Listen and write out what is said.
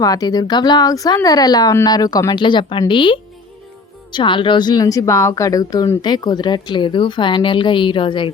Swathi Durga vlogs. అందరు ఎలా ఉన్నారు కామెంట్లో చెప్పండి. చాలా రోజుల నుంచి బాగా అడుగుతూ ఉంటే కుదరట్లేదు. ఫైనల్గా ఈ రోజు.